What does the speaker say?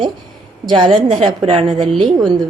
ಜಾಲಂಧರ ಪುರಾಣದಲ್ಲಿ ಒಂದು.